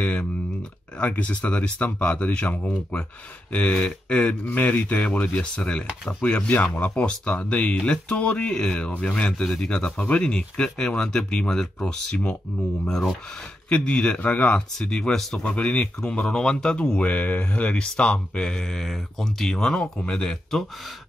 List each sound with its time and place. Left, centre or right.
0.0 s speech: centre
4.5 s a man's voice: left; by 12.2 s centre
13.7 s a man's voice: centre